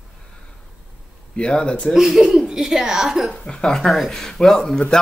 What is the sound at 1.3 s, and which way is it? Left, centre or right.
Speech, centre.